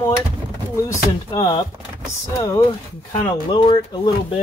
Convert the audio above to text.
It loosened up, so you can kind of lower it a little bit.